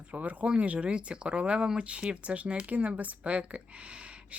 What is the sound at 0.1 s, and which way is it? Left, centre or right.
Speech, right.